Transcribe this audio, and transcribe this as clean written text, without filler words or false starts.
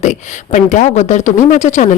पण त्या अगोदर तुम्ही माझ्या चॅनल.